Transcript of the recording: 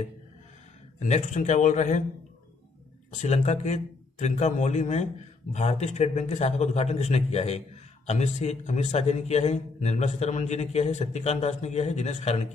Next question क्या बोल रहा है? श्रीलंका के त्रिंकामोली में भारतीय स्टेट बैंक की शाखा का उद्घाटन किसने किया है? अमित शाह जी ने किया है, निर्मला सीतारमण जी ने किया है, शक्तिकांत दास ने किया है, दिनेश खारा ने।